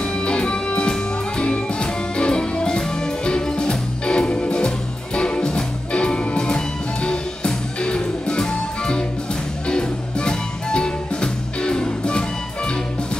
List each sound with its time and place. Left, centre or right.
0.0 s music: left